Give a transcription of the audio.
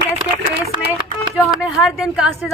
इसके फेस में जो हमें हर दिन कास्ट।